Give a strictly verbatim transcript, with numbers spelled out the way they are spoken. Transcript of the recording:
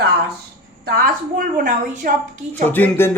তাস তাস বলবো না, ওই সব কি সচিন।